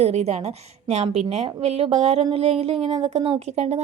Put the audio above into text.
കയറിയതാണ്. ഞാൻ പിന്നെ വലിയ ഉപകാരമൊന്നുമില്ലെങ്കിലും ഇങ്ങനെ അതൊക്കെ നോക്കിക്കണ്ട്.